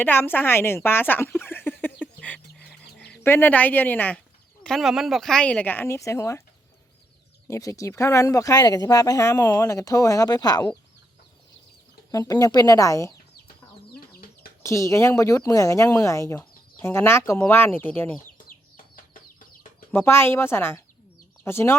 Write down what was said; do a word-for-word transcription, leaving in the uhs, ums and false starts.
ดำสหายหนึ่งปลาสาม เป็นอะไรเดียวนี่นะคันว่ามันบ่ไข้เลยกะอันนิบใส่หัว นิบใส่กีบคันว่ามันบ่ไข้เลยก็สิพาไปหาหมอแล้วก็โทรให้เขาไปเผา มันยังเป็นอะไร ขี่ก็ยังบ่หยุดเมื่อยก็ยังเมื่อยอยู่แห่งก็นักก็เมื่อวานนี่ติเดียวนี่ บ่ไปบ่สนะ บ่สินอน